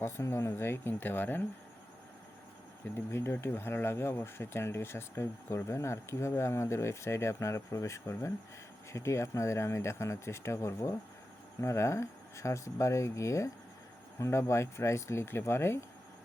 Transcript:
পছন্দ অনুযায়ী কিনতে পারেন। যদি ভিডিওটি ভালো লাগে, অবশ্যই চ্যানেলটিকে সাবস্ক্রাইব করবেন। আর কিভাবে আমাদের ওয়েবসাইটে আপনারা প্রবেশ করবেন, সেটি আপনাদের আমি দেখানোর চেষ্টা করব। আপনারা সার্চ বারে গিয়ে Honda bike price লিখলে পারেই।